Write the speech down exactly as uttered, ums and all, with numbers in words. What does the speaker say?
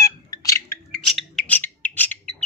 (no speech)